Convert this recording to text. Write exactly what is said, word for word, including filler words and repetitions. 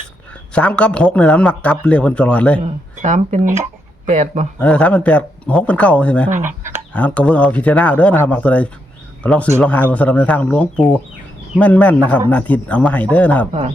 สามกับหกนี่แหละมันมักกลับเรียกคนตลอดเลย สามเป็นแปดบ่ เออสามเป็นแปดหกเป็นเก้าใช่ไหม อ่า อ่าก็เบิ่งเอาพิจารณาเอาเด้อนะครับมักตัวใดก็ลองซื้อลองหาเบิ่งสำหรับในทางหลวงปู่แม่นๆนะครับนาทิตเอามาให้เด้อนะครับ ค่ะ